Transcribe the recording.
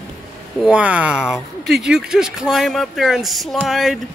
Wow. Did you just climb up there and slide?